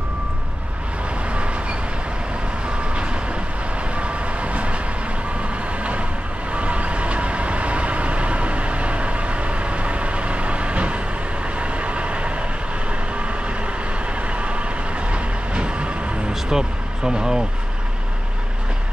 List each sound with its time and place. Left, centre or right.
1.3 s train: right
2.9 s vehicle: right
5.8 s vehicle: right
14.2 s vehicle: right